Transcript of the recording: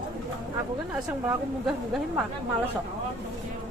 Aku kan nek sing mlaku munggah-munggahin males kok.